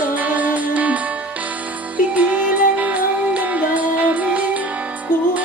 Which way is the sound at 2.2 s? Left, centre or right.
Right.